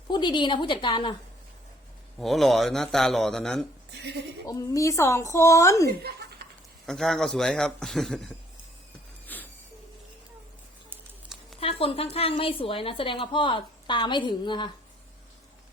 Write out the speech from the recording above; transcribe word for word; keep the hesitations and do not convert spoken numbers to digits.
พูดดีๆนะผู้จัดการนะ โหหล่อหน้าตาหล่อตอนนั้น ผมมีสองคน ข้างๆก็สวยครับ ถ้าคนข้างๆไม่สวยนะแสดงว่าพ่อตาไม่ถึงนะคะ